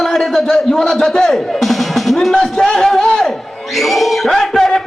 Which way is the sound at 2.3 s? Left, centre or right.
Centre.